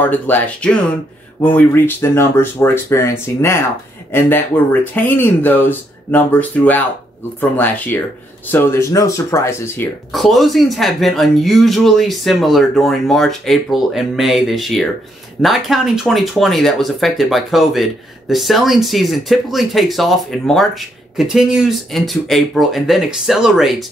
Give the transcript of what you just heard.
Last June when we reached the numbers we're experiencing now, and that we're retaining those numbers throughout from last year. So there's no surprises here. Closings have been unusually similar during March, April, and May this year. Not counting 2020 that was affected by COVID, the selling season typically takes off in March, continues into April, and then accelerates.